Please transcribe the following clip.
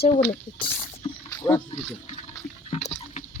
বলে।